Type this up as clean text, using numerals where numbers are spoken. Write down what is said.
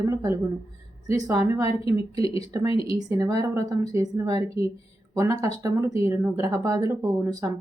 కలుగును. శ్రీ స్వామివారికి మిక్కిలి ఇష్టమైన ఈ శనివార వ్రతము చేసిన వారికి ఉన్న కష్టములు తీరును, గ్రహబాధలు పోవును.